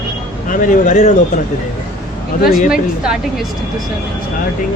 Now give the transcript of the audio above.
ಆಮೇಲೆ ಇವಾಗ ಹರಿಹರ ಒಂದು ಓಪನ್ ಆಗ್ತಿದೆ ಈಗ. ಅದು April. Investment starting ಎಷ್ಟಿತ್ತು ಸರ್? ಸ್ಟಾರ್ಟಿಂಗ್.